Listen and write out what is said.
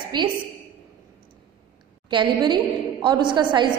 Space Calibri और उसका size.